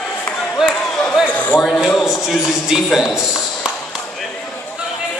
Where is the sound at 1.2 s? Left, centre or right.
Left.